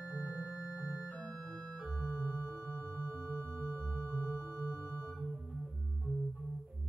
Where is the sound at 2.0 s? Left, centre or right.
Right.